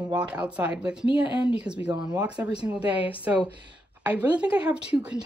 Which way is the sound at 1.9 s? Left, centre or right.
Centre.